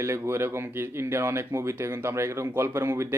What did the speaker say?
তেলেগু এরকম কি ইন্ডিয়ান অনেক মুভিতে কিন্তু আমরা এরকম গল্পের মুভি।